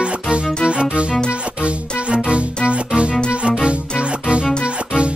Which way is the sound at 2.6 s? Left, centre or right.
Right.